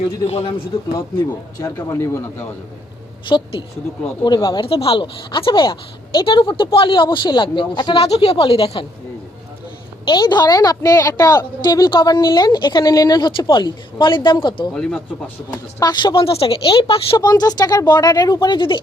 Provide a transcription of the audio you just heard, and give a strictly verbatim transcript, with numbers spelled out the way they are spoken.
কেউ যদি বলে আমি শুধু ক্লথ নিব, চেয়ার কাভার নিব না, দেওয়া যাবে। সত্যি? শুধু ক্লথ। ওরে বাবা, এটা তো ভালো। আচ্ছা ভাইয়া, এটার উপর তো পলি অবশ্যই লাগবে। অবশ্যই। একটা রাজকীয় পলি দেখান। এই যে। এই ধরেন আপনি একটা টেবিল কভার নিলেন, এখানে নিলেন হচ্ছে পলি। পলির দাম কত? পলি মাত্র পাঁচশো পঞ্চাশ টাকা। পাঁচশো পঞ্চাশ টাকা। এই পাঁচশো পঞ্চাশ টাকার বর্ডারের উপরে যদি